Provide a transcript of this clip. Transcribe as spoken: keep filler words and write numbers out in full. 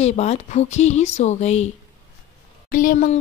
के बाद भूखी ही सो गई। अगले मंगल।